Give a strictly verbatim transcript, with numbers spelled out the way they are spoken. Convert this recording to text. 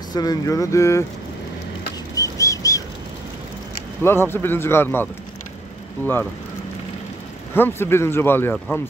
İkisinin günüdür. Bunlar hamısı birinci qarnadır. Bunların. Hamısı birinci balyadır. Hamısı.